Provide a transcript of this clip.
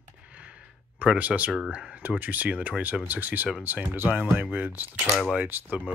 Predecessor to what you see in the 2767, same design language, the tri-lights, the